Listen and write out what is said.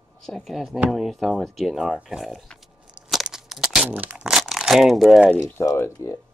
What's that guy's name we used to always get in archives? Hanning Brad used to always get.